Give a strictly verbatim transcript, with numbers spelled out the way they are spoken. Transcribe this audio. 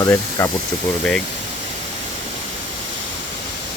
আমাদের কাপড় চোপড় ব্যাগ।